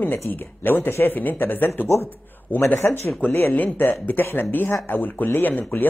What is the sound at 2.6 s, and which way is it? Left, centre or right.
Speech, left.